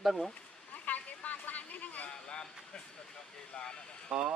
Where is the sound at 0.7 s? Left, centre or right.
Left.